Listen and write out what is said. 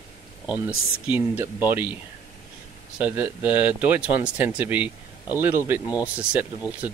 On the skinned body. So the Deutz ones tend to be a little bit more susceptible to